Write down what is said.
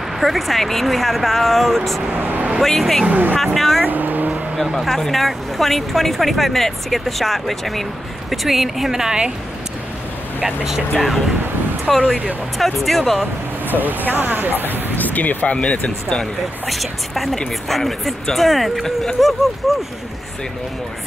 Perfect timing. We have about, what do you think, half an hour? About half an hour, 20, 25 minutes to get the shot, which, I mean, between him and I, we got this shit down. Totally doable. Totes doable. Totes. Yeah. Just give me 5 minutes and it's done. Yeah. Oh shit, 5 minutes. Give me 5 minutes, done. Done. Woo, woo, woo. Say no more.